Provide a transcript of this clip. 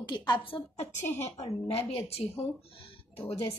कि आप सब अच्छे हैं और मैं भी अच्छी हूँ। तो जैसे